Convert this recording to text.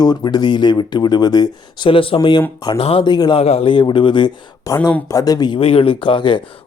விடுதியிலே விட்டு விடுவது, சில சமயம் அனாதைகளாக அலைய விடுவது, பணம் பதவி இவைகளுக்காக.